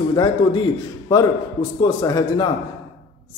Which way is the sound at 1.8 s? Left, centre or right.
Centre.